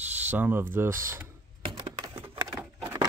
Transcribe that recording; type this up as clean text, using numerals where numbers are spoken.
Some of this.